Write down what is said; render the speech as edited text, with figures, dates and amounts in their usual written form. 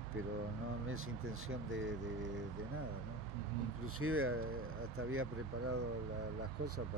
Pero no es intención de nada, ¿no? Inclusive hasta había preparado las cosas.